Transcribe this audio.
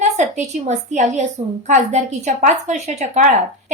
सत्तेची मस्ती आली असून खासदारकीच्या 5 वर्षाच्या काळात.